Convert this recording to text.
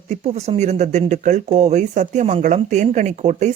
திப்பு வசம் இருந்த திண்டுக்கல், கோவை, சத்தியமங்கலம், தேன்கனிக்கோட்டை,